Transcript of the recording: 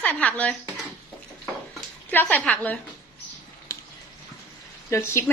ใส่ผักเลย ที่รักใส่ผักเลย เดี๋ยวคลิปมัน